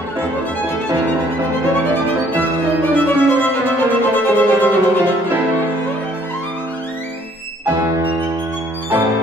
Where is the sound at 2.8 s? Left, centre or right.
Left.